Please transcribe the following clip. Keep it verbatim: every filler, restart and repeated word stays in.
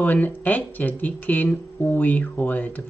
huszonegyedikén újhold.